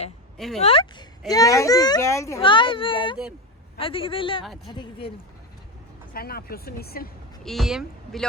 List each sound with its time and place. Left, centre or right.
0.3 s speech: centre
0.6 s a child's voice: centre
6.1 s speech: left
7.4 s speech: centre